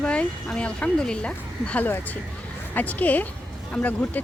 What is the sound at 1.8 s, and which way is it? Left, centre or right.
A woman's voice, left.